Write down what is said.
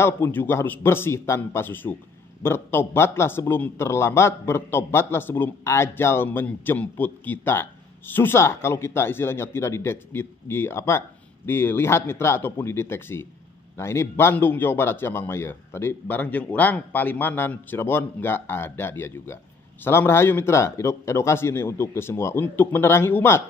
Pun juga harus bersih tanpa susuk. Bertobatlah sebelum terlambat, bertobatlah sebelum ajal menjemput kita. Susah kalau kita istilahnya tidak dilihat mitra ataupun dideteksi. Nah, ini Bandung, Jawa Barat, Ciamang Maya. Tadi bareng jeung urang Palimanan Cirebon nggak ada dia juga. Salam Rahayu mitra, edukasi ini untuk ke semua, untuk menerangi umat.